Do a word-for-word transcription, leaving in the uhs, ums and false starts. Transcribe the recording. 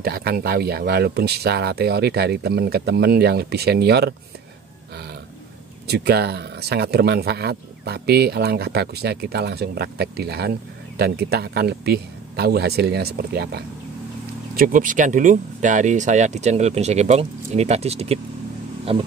Tidak akan tahu ya, walaupun secara teori dari teman ke teman yang lebih senior uh, juga sangat bermanfaat, tapi alangkah bagusnya kita langsung praktek di lahan dan kita akan lebih tahu hasilnya seperti apa. Cukup sekian dulu dari saya di channel Bonsai Gembong. Ini tadi sedikit.